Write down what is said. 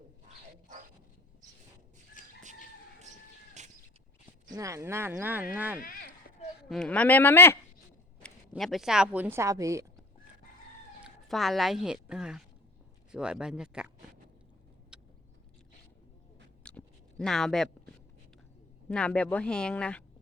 นั่นนั่นนั่นนั่น มาแม่ มาแม่ อย่าไปซาวพุ้นซาวพี้ ฟ้าไล่เห็ดนะคะ สวยบรรยากาศ หนาวแบบบ่แฮงนะ